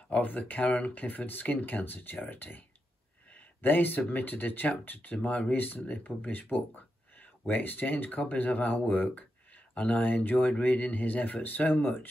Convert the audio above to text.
Of the Karen Clifford Skin Cancer Charity. They submitted a chapter to my recently published book. We exchanged copies of our work, and I enjoyed reading his efforts so much.